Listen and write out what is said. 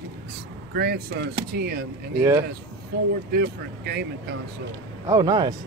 Grandson's 10, and he has 4 different gaming consoles. Oh, nice.